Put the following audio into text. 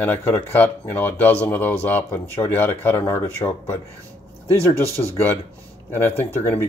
And I could have cut, you know, a dozen of those up and showed you how to cut an artichoke, but these are just as good, and I think they're going to be